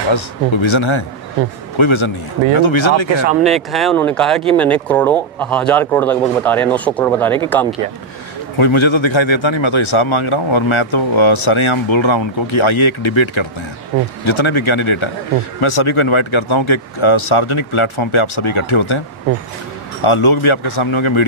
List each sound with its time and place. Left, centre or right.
0.1 s speech: left
3.4 s speech: centre
8.5 s speech: left
20.0 s speech: left